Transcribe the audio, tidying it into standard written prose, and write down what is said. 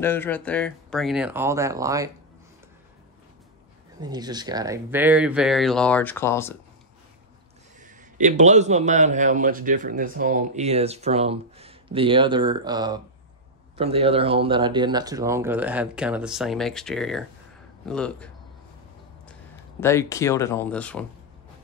Windows right there, bringing in all that light. And then you just got a very, very large closet. It blows my mind how much different this home is from the other home that I did not too long ago that had kind of the same exterior. Look, they killed it on this one.